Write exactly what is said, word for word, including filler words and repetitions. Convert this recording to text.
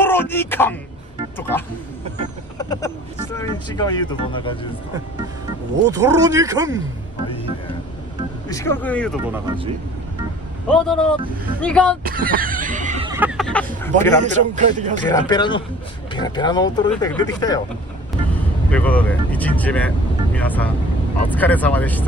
ロにかんとか。ちなみに時間言うとどんな感じですか？大トロにかん。あ、いいね。石川君言うとどんな感じ？大トロにかん。バリエーション変えてきました。ペラペラのペラペラの大トロにかんが出てきたよ。ということでいちにちめ、皆さんお疲れ様でした。